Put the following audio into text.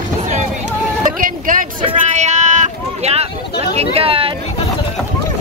Looking good, Soraya. Yep, looking good.